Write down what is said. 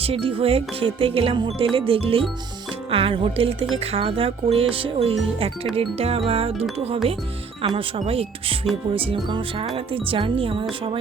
সেডি হয়ে খেতে গেলাম হোটেলে দেখলেই। আর হোটেল থেকে খাওয়া দাওয়া করে এসে ওই 1টা 1:30 বা 2টো হবে, আমরা সবাই একটু শুয়ে পড়েছিলাম, কারণ সারা রাতের জার্নি আমাদের সবাই।